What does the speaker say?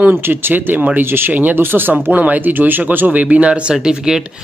છે તે મળી જશે. અહીંયા દોસ્તો, સંપૂર્ણ માહિતી જોઈ શકો છો. Webinar certificate.